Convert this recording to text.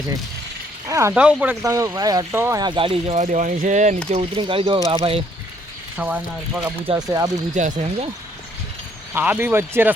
છે. હા, હટાવવું પડે કે તમે ભાઈ હટો, અહીંયા ગાડી જવા દેવાની છે. નીચે ઉતરીને ગાડી જવા. આ ભાઈ સવારના પગ ભૂચાશે, આ બી ભૂચાશે, સમજ્યા? આ બી વચ્ચે.